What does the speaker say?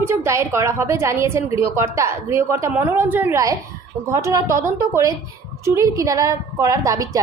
অভিযোগ দায়ের করা হবে জানিয়েছেন গৃহকর্তা। গৃহকর্তা মনোরঞ্জন রায় ঘটনার তদন্ত করে চুরির কিনারা করার দাবি।